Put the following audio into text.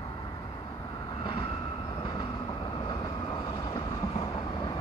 (no speech)